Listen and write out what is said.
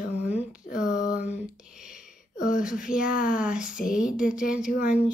Sophia said 21.